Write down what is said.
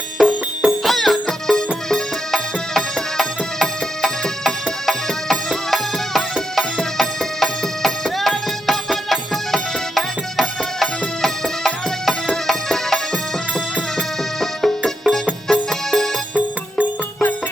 ஐயா தவம் புரிந்த.